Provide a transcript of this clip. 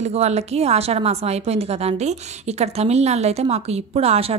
తెలుగు వాళ్ళకి ఆషాఢ మాసం అయిపోయింది కదండి. ఇక్కడ తమిళనాడులో అయితే మాకు ఇప్పుడు ఆషాఢ.